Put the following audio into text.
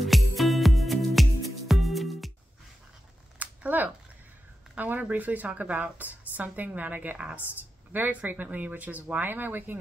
Hello. I want to briefly talk about something that I get asked very frequently, which is why am I waking